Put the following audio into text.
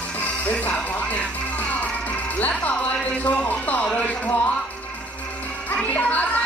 เป็นสาวฮอตเนี่ย และต่อไปเป็นโชว์ของต่อโดยเฉพาะ อันนี้ มีท่า